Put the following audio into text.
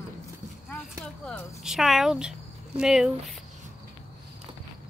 That was so close. Child, move.